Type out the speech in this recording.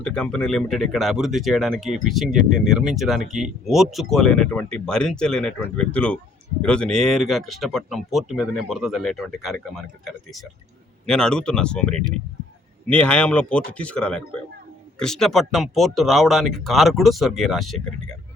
Company limited ఇక్కడ అభివృద్ధి చేయడానికి, ఫిషింగ్ జెట్టి నిర్మించడానికి ఓర్చుకోలేనటువంటి, భరించలేనటువంటి వ్యక్తులు ఈరోజు నేరుగా కృష్ణపట్నం పోర్టు మీదనే బురద జల్లేటువంటి కార్యక్రమానికి తెరతీశారు. నేను అడుగుతున్నా సోమిరెడ్డిని, నీ హయాంలో పోర్టు తీసుకురాలేకపోయావు. కృష్ణపట్నం పోర్టు రావడానికి కారకుడు స్వర్గీయ రాజశేఖర రెడ్డి గారు.